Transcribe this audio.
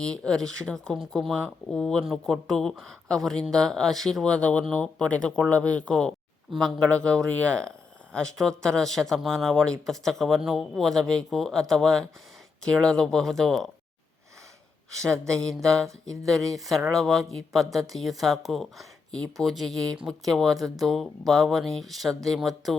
ಅರಿಶಿಣ ಕುಂಕುಮ ಹೂವನ್ನು ಕೊಟ್ಟು ಅವರಿಂದ ಆಶೀರ್ವಾದವನ್ನು ಪಡೆದುಕೊಳ್ಳಬೇಕು. ಮಂಗಳಗೌರಿಯ ಅಷ್ಟೋತ್ತರ ಶತಮಾನಾವಳಿ ಪುಸ್ತಕವನ್ನು ಓದಬೇಕು ಅಥವಾ ಕೇಳಲೂಬಹುದು. ಶ್ರದ್ಧೆಯಿಂದ ಇದ್ದರೆ ಸರಳವಾಗಿ ಪದ್ಧತಿಯು ಸಾಕು. ಈ ಪೂಜೆಗೆ ಮುಖ್ಯವಾದದ್ದು ಭಾವನೆ, ಶ್ರದ್ಧೆ ಮತ್ತು.